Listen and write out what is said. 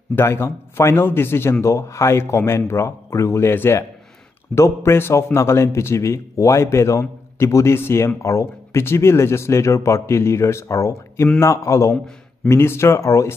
Tai khan final decision to high command pra kuribole ase. Top brass of Nagaland BJP, Y Patton, Deputy CM aro BJP Legislature Party leaders aro Imna Along, Minister aro.